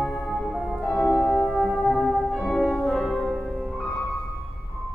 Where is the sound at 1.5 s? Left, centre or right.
Centre.